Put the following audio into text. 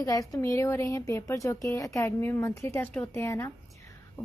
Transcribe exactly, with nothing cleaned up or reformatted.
Guys तो मेरे हो रहे हैं पेपर, जो कि अकेडमी में मंथली टेस्ट होते हैं ना।